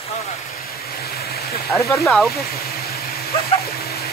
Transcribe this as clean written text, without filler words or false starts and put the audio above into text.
अरे पर मैं आऊँ कैसे?